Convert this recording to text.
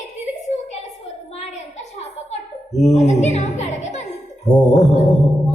ತಿರುಗಿಸುವ ಕೆಲಸವನ್ನು ಮಾಡಿ ಅಂತ ಶಾಪ ಕೊಟ್ಟು ಅದಕ್ಕೆ ನಾವು ಕೆಳಗೆ ಬಂದಿದ್ದು. ಓ.